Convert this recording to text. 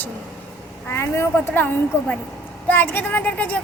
আর আমিও কতটা অঙ্ক পারি। তো আজকে তোমাদেরকে যে